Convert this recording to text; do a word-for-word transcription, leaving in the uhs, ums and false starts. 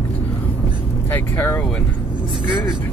Take heroin. It's good.